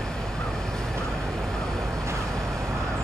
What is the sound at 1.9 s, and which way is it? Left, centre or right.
Vehicle, right.